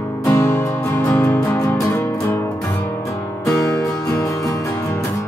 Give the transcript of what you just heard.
(no speech)